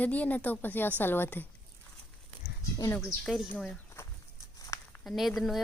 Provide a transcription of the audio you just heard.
દઈએ ને તો પછી અસલ વધે. એનું કંઈક કર્યું નેદનું.